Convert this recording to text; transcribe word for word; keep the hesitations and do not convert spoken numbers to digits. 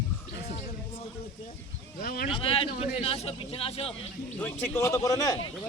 তুই ঠিক মতো করে নে।